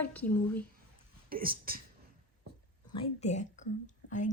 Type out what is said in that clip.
কি movie? Test. I দেখো।